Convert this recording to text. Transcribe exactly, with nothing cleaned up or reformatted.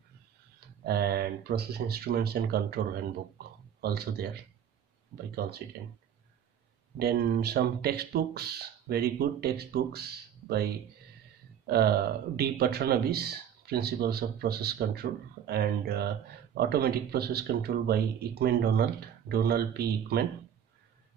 And Process Instruments and Control Handbook also there by Considine. Then some textbooks, very good textbooks by uh, D. Patranabis, Principles of Process Control, and uh, Automatic Process Control by Ekman Donald, Donald P. Ekman.